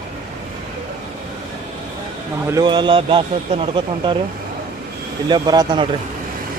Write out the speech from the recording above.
ನಮ್ಮ ಹುಲಿಗಳೆಲ್ಲ ಬ್ಯಾಸತ್ತ ನಡ್ಕೋತ ಹೊಂಟಾವ್ರಿ. ಇಲ್ಲೇ ಬರತ್ತ ನೋಡ್ರಿ.